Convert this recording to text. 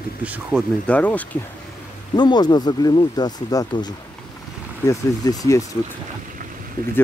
Пешеходные дорожки. Ну, можно заглянуть, да, сюда тоже. Если здесь есть вот где.